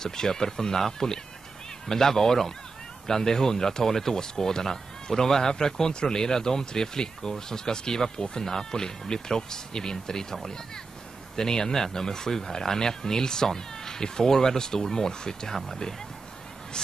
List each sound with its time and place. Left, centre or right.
0.0 s speech: centre
11.3 s speech: left
15.5 s speech: centre